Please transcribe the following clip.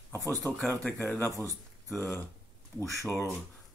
A fost o carte care n-a fost ușor.